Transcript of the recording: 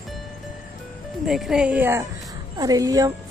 देख रहे हैं ये अरेलिया।